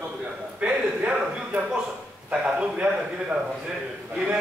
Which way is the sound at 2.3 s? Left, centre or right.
Centre.